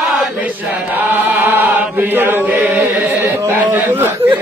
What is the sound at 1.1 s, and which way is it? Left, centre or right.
Chant, right.